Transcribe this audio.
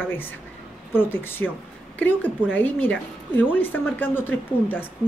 Cabeza, protección. Creo que por ahí, mira, Eol está marcando tres puntas.